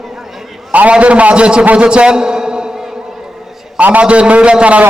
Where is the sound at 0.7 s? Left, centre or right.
Right.